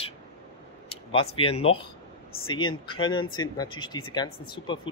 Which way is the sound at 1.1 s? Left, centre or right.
Centre.